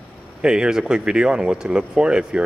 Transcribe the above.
Hey, here's a quick video on what to look for if you're